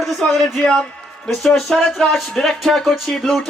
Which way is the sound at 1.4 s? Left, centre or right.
Centre.